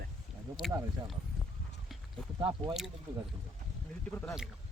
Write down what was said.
पण जाणार शहाणा. फक्त तापवाय नाही बिघडतो.